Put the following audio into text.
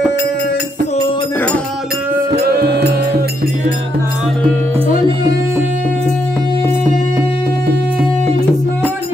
سو نہال۔ بولے۔